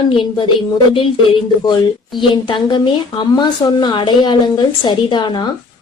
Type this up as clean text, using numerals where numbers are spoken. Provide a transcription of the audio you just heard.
என்பதை முதலில் தெரிந்து கொள். என் தங்கமே, அம்மா சொன்ன அடையாளங்கள் சரிதானா?